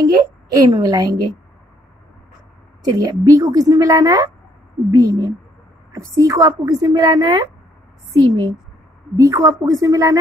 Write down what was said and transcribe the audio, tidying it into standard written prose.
ए में मिलाएंगे। चलिए बी को किस में मिलाना है? बी में। अब सी को आपको किस में मिलाना है? सी में। डी को आपको किस में मिलाना है?